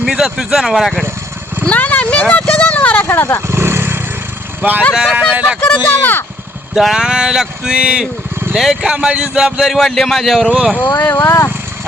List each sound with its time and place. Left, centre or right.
0.0 s speech: centre
1.6 s a sound: left
3.4 s vehicle: right
4.6 s speech: right
5.6 s speech: left
6.7 s speech: centre
9.7 s a man's voice: centre
10.4 s speech: centre
10.8 s speech: left